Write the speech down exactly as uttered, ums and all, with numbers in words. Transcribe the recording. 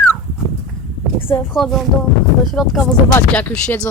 Niech sobie wchodzą do, do środka, bo zobaczcie, jak już siedzą.